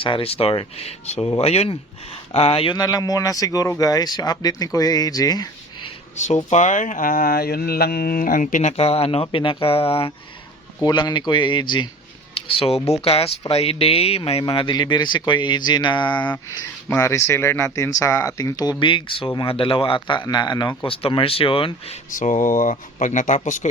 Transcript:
Sari store. So ayun. Yun na lang muna siguro guys yung update ni Kuya AJ. So far, yun lang ang pinaka kulang ni Kuya AJ. So bukas Friday may mga delivery si Kuya AJ na mga reseller natin sa ating tubig. So mga dalawa ata na customers yon. So pag natapos ko